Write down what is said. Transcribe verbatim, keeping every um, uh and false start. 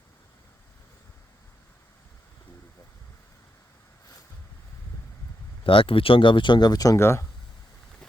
Tak, wyciąga, wyciąga, wyciąga.